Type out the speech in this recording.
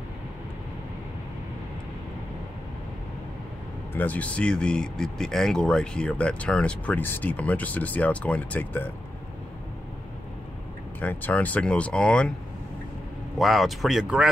And as you see, the angle right here of that turn is pretty steep. I'm interested to see how it's going to take that. Okay, turn signal's on. Wow, it's pretty aggressive.